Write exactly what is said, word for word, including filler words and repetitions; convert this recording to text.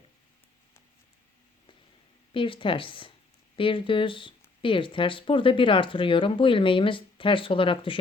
Bir ters, bir düz, bir ters. Burada bir artırıyorum. Bu ilmeğimiz ters olarak düşecek.